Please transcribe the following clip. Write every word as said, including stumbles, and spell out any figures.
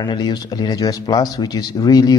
Used LineageOS Plus, which is really